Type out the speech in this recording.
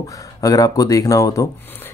अगर आपको देखना हो तो।